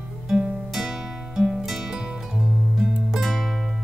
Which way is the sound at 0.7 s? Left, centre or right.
Centre.